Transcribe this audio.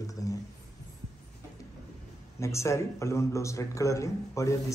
இருக்குதுங்க. Next saree பல்லுவன் blouse red கலர்லேயும் body of the